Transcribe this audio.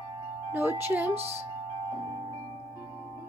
No gems.